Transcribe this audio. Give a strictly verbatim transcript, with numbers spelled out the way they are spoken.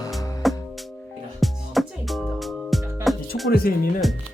진짜 이쁘다. 약간 이 초콜릿의 의미는.